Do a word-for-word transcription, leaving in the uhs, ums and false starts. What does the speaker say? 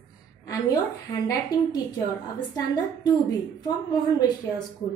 I am your handwriting teacher of Standard two B from Mohan Brescia School.